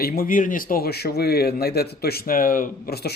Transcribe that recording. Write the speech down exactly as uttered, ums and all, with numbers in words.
Ймовірність того, що ви знайдете точне розташування.